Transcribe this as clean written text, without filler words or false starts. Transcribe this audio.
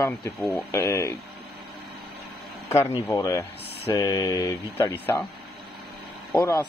Karm typu Carnivore z Vitalisa oraz